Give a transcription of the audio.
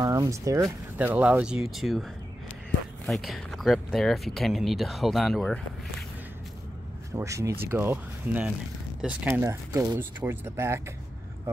Arms there that allows you to like grip there if you kind of need to hold on to her where she needs to go. And then this kind of goes towards the back.